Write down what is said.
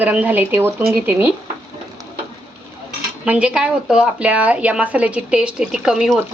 गरम झाले ते ओतून घेते मी. म्हणजे काय होतं, आपल्या या मसाल्याची टेस्ट ती कमी होत.